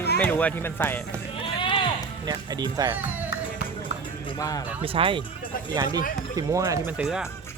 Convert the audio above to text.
ไม่รู้อะที่มันใส่อะเนี่ยไอดีมใส่อะ ปูม่าเหรอ ไม่ใช่อีกอันดิสีม่วงอะที่มันซื้ออะ